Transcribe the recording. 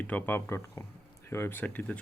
Topup.com এই ওয়েবসাইটটিতে।